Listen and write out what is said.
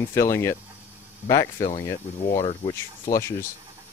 Filling it, backfilling it with water, which flushes